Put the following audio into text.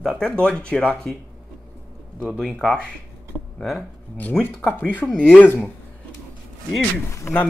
Dá até dó de tirar aqui do encaixe, né? Muito capricho mesmo. E na